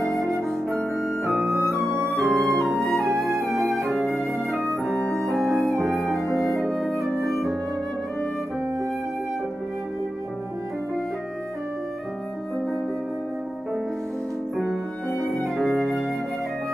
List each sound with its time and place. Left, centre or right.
0.2 s music: centre
1.6 s flute: centre
2.3 s music: centre
4.9 s music: centre
5.4 s music: centre
6.3 s flute: centre
15.1 s music: centre